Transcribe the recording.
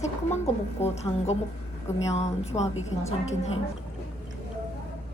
새콤한 거 먹고 단 거 먹으면 조합이 괜찮긴 해.